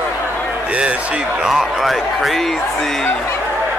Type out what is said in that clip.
Yeah, she drunk like crazy.